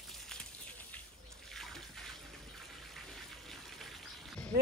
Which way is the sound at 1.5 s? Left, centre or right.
Centre.